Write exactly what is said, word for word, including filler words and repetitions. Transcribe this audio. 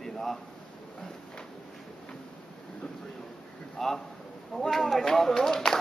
年啊！啊！好啊，惠師傅。